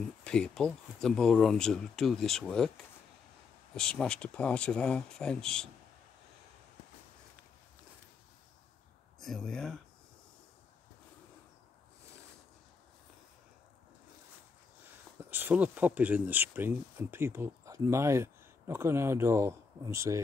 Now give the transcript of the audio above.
People, the morons who do this work, have smashed a part of our fence. There we are. That's full of poppies in the spring, and people admire, knock on our door and say,